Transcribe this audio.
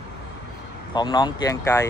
ของน้องเกรียงไกร